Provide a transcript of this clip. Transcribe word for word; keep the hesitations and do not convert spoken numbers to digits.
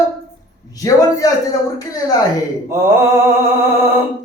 जेवण जे असते ते उरकलेलं आहे. ओम.